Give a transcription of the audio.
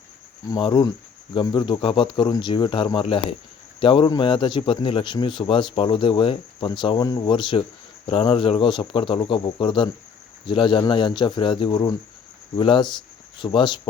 मारून गंभीर दुखापत करून जीवे ठार मारले आहे. त्यावरून मयताची पत्नी लक्ष्मी सुभाष पालोदे, वय 55 वर्ष, राहणार जळगाव सपकाळ, तालुका भोकरदन, जिल्हा जालना यांच्या फिर्यादीवरून विलास सुभाष.